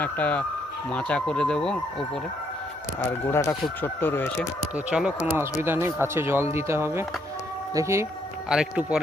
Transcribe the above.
একটা মাচা করে দেব ওপরে। আর গোড়াটা খুব ছোট্ট রয়েছে, তো চলো কোনো অসুবিধা নেই, গাছে জল দিতে হবে। দেখি আর একটু পরে।